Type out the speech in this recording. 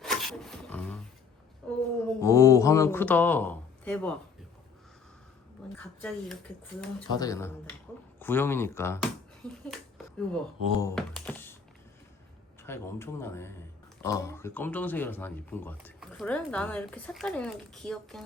오, 오, 화면 크다. 대박. 뭐 갑자기 이렇게 구형처럼 바닥에 놔. 보인다고? 구형이니까. 이거 봐. 오, 씨. 차이가 엄청나네. 아, 그 검정색이라서 난 이쁜 것 같아. 그래? 나는 이렇게 색깔 있는 게 귀엽긴.